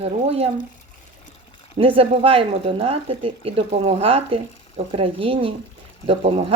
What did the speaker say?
Героям. Не забуваємо донатити і допомагати Україні, допомагати.